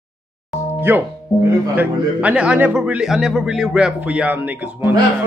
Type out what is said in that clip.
Yo, I never really rap for y'all niggas one time.